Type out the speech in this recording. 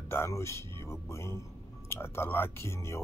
Dànù sí gbogbo yín àtàlákì ni.